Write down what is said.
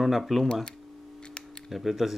Una pluma. Le aprietas y